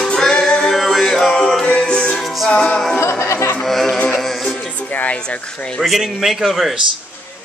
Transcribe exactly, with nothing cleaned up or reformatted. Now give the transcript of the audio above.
Where we are is fine. These guys are crazy. We're getting makeovers.